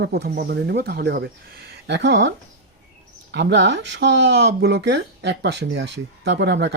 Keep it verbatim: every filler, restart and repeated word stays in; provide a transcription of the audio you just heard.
প্রথম বন্ধনী নিব, তাহলে হবে। এখন আমরা সবগুলোকে এক পাশে নিয়ে আসি, তারপরে আমরা।